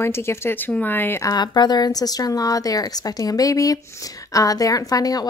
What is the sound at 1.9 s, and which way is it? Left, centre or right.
Speech, left.